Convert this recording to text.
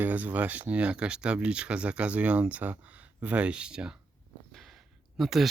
Jest właśnie jakaś tabliczka zakazująca wejścia. No to